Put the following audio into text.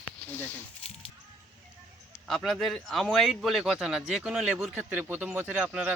এই দেখেন, আপনাদের আমোয়াইট বলে কথা না, যে কোনো লেবুর ক্ষেত্রে প্রথম বছরে আপনারা